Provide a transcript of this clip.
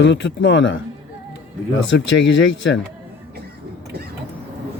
Bunu tutma ona. Biliyorum. Basıp çekeceksin.